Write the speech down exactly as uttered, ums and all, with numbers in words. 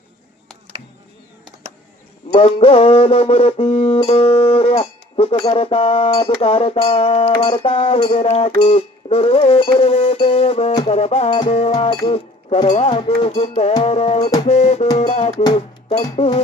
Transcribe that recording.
मंगल मूर्ती मोर्या, सुख करता दुखारता वार्ता विजनाची, नुर्वे पूर्वे प्रेम करपा देवाची, सर्वांनी सुंदर उठसे दोराची कंठी.